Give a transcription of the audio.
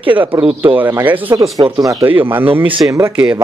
Chiedere al produttore, magari sono stato sfortunato io, ma non mi sembra che